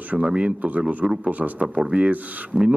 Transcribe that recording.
Posicionamientos de los grupos hasta por 10 minutos.